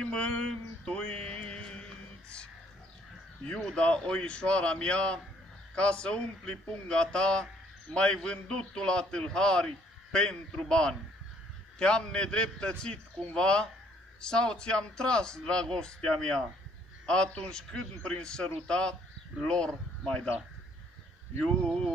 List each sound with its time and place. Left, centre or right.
0.0 s music: left
3.7 s a man's voice: left
21.6 s speech: centre